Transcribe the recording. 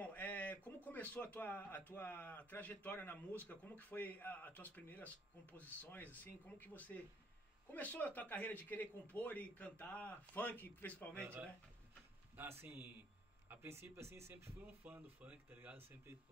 Como começou a tua trajetória na música? Como que foi as tuas primeiras composições, assim? Como que você começou a tua carreira de querer compor e cantar funk, principalmente, né? Assim, a princípio, assim, sempre fui um fã do funk, tá ligado? Sempre.